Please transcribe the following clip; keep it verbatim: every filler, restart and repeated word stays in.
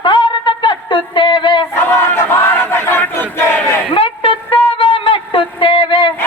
ಭಾರತ ಕಟ್ಟುತ್ತೇವೆ, ಮೆಟ್ಟುತ್ತೇವೆ, ಮೆಟ್ಟುತ್ತೇವೆ.